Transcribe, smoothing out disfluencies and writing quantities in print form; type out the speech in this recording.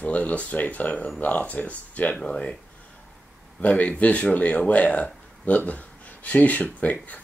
Illustrator and artist generally, very visually aware that she should think.